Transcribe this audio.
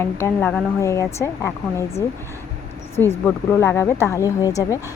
Tan লাগানো হয়ে গেছে। এখন এই যে সুইচ বোর্ডগুলো লাগাবে, তাহলে হয়ে যাবে।